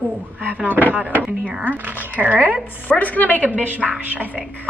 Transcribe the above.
Ooh, I have an avocado in here. Carrots. We're just gonna make a mishmash, I think.